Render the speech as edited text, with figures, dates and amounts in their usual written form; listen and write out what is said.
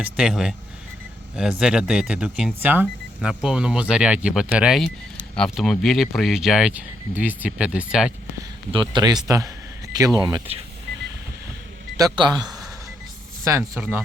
Встигли зарядити до кінця. На повному заряді батареї автомобілі проїжджають 250 до 300 кілометрів. Така сенсорна.